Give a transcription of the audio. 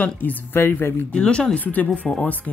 Is very, very good. The lotion is suitable for all skin.